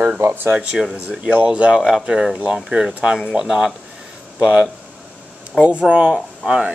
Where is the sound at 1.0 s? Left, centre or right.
Right; by 2.9 s centre.